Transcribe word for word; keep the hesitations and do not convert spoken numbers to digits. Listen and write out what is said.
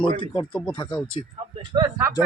নৈতিক কর্তব্য থাকা উচিত।